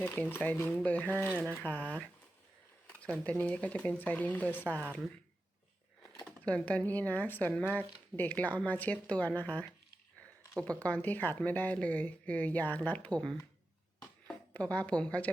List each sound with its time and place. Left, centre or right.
0.0 s speech: left
4.6 s a woman's voice: right
6.4 s speech: centre
14.5 s speech: centre